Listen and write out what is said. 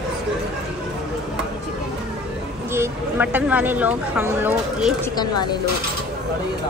ये मटन वाले लोग, हम लोग, ये चिकन वाले लोग।